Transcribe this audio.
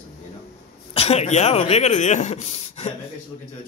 You know? Yeah, would be a good idea. Yeah, maybe I should look into a